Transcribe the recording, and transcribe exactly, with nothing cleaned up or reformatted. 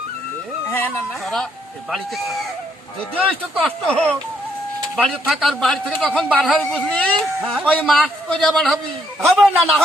হ্যাঁ না না। তোরা এ বাড়িতে থাক, যদিও একটু কষ্ট হোক বাড়িতে থাকার, বাড়ি থেকে যখন বার হবি বুঝলি, হ্যাঁ। ওই মাস্ক করে বার হবি। হবে না না।